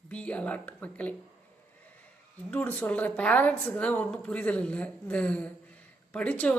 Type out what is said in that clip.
Be alert மக்களே. இன்னொன்று சொல்கிற, பேரண்ட்ஸுக்கு தான் ஒன்றும் புரிதல் இல்லை. இந்த படித்த.